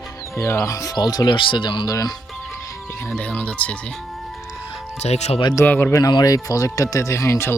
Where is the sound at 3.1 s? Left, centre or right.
Left.